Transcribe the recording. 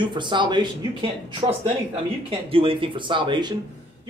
For salvation. You can't trust anything. I mean, you can't do anything for salvation.